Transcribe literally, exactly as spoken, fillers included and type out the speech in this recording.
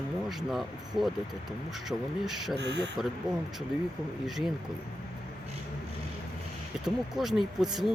Можна входити, тому що вони ще не є перед Богом чоловіком і жінкою. І тому кожний поцілунок.